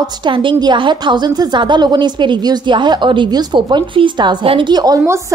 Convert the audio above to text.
Outstanding दिया है। 1000 से ज्यादा लोगों ने इस पे रिव्यूज दिया है और रिव्यूज 4.3 स्टार्स है, यानी कि ऑलमोस्ट।